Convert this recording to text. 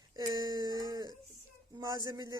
Malzemeleri.